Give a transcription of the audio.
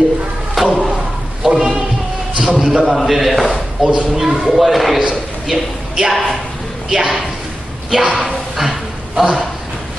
어우, 어우, 사부르다가 안 되네. 손님 뽑아야 되겠어. 야, 야, 야, 야. 아.